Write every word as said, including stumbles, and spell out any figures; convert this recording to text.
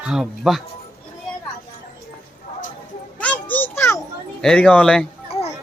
అబ్బా, ఏది కావాలి?